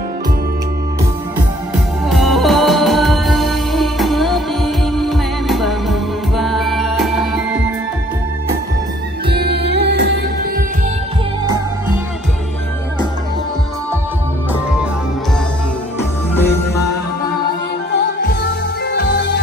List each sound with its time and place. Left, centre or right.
2.0 s music: centre
9.3 s music: right
16.3 s music: centre
18.9 s music: left